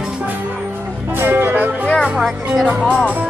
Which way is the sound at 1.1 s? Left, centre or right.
Right.